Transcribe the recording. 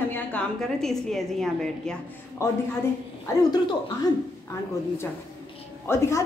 हम यहाँ काम कर रहे थे इसलिए ऐसे यहाँ बैठ गया। और दिखा दे, अरे उतरो तो, आन आन गोद में चल और दिखा।